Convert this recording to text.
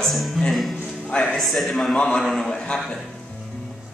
And I said to my mom, "I don't know what happened."